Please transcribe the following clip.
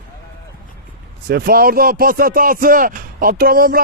Sefa orada pas hatası. Abdurrahman.